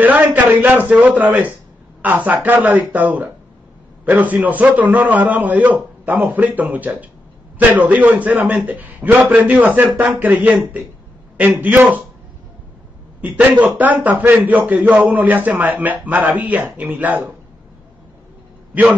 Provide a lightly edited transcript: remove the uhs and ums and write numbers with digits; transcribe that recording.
A encarrilarse otra vez a sacar la dictadura. Pero si nosotros no nos agarramos de Dios, estamos fritos, muchachos. Te lo digo sinceramente. Yo he aprendido a ser tan creyente en Dios y tengo tanta fe en Dios que Dios a uno le hace maravillas y milagros. Dios.